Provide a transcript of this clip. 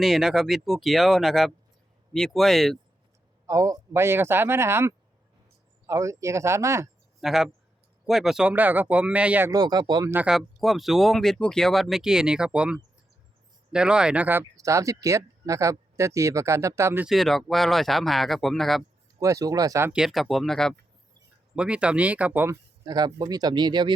นี่นะครับ วิทย์ภูเขียวนะครับ มีกล้วย เอาใบเอกสารมานะหำ เอาเอกสารมานะครับ กล้วยผสมแล้วครับผมแม่แยกลูกครับผมนะครับความสูงวิทย์ภูเขียววัดเมื่อกี้นี่ครับผม ได้100นะครับ37นะครับแต่ตีประกันต่ำๆซื่อๆดอกว่า135ครับผมนะครับกล้วยสูง137ครับผมนะครับ บ่มีตำหนี้ครับผมนะครับบ่มีตำหนี้เดี๋ยว